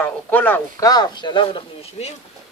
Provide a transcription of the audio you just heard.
או כל האוכף שעליו אנחנו יושבים.